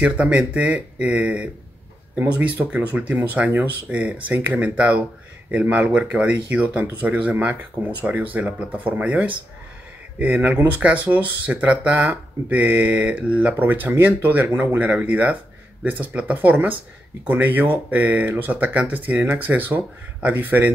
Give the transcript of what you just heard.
Ciertamente, hemos visto que en los últimos años se ha incrementado el malware que va dirigido tanto a usuarios de Mac como usuarios de la plataforma iOS. En algunos casos se trata del aprovechamiento de alguna vulnerabilidad de estas plataformas y con ello los atacantes tienen acceso a diferentes